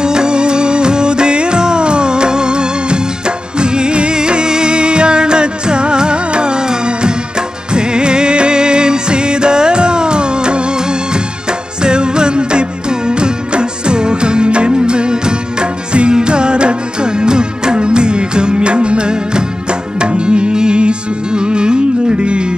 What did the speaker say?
ஊதிரம் நீ அணைச்சா தேன் சிதறும். செவ்வந்தி பூவுக்கு சோகம் என்ன, சிங்கார கண்ணுக்குள் மேகம் என்ன, நீ சொல்லடி.